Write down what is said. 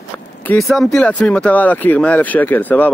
כי שמתי לעצמי מטרה על הקיר, 100,000 שקל, סבבה.